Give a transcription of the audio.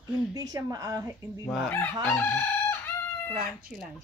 Hindi siya hindi maanghang. Crunchy lang.